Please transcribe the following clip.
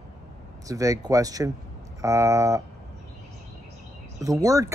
It's a vague question. The word